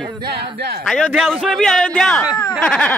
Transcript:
अयोध्या, उसमें भी अयोध्या।